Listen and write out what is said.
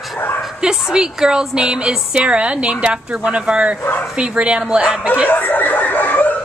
This sweet girl's name is Sarah, named after one of our favorite animal advocates.